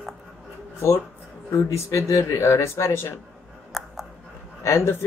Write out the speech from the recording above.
Fourth, to display the respiration. And the